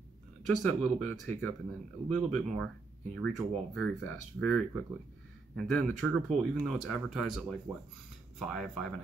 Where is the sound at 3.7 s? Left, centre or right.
Centre.